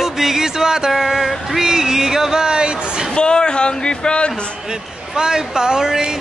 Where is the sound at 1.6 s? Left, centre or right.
Centre.